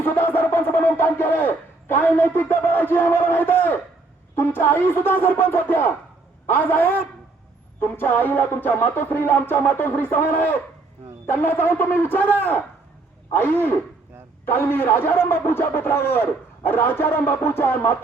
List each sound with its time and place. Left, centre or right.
0.0 s a man's voice: left
13.3 s a man's voice: left